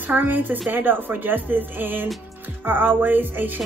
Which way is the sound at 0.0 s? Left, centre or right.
Right.